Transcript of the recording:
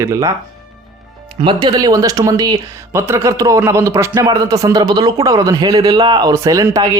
ಇರಲಿಲ್ಲ. ಮಧ್ಯದಲ್ಲಿ ಒಂದಷ್ಟು ಮಂದಿ ಪತ್ರಕರ್ತರು ಅವ್ರನ್ನ ಬಂದು ಪ್ರಶ್ನೆ ಮಾಡಿದಂಥ ಸಂದರ್ಭದಲ್ಲೂ ಕೂಡ ಅವರು ಅದನ್ನು ಹೇಳಿರಲಿಲ್ಲ. ಅವರು ಸೈಲೆಂಟ್ ಆಗಿ.